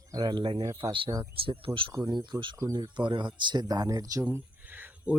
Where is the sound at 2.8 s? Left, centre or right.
Right.